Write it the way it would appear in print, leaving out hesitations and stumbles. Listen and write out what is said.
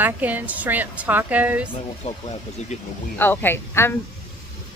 Blackened shrimp tacos. You might want to talk loud because they're getting the wind. Oh, okay. I'm